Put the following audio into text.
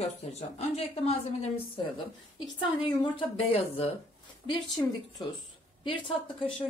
Göstereceğim. Öncelikle malzemelerimizi sayalım. 2 tane yumurta beyazı, 1 çimdik tuz, 1 tatlı kaşığı